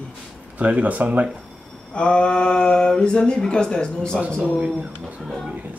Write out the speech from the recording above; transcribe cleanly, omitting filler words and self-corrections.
So have you got sunlight? Recently, because there's no sun, so Lost a lot of weight, yeah, lost a lot of weight, you can